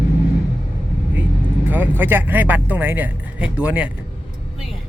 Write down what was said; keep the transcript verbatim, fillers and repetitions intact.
เฮ้ยเขาเขาจะให้บัตรตรงไหนเนี่ย ให้ตั๋วเนี่ย นี่ไง